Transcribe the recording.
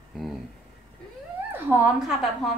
หอมค่ะ แบบหอม